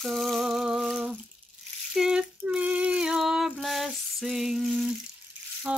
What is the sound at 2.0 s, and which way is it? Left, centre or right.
Ratchet, centre.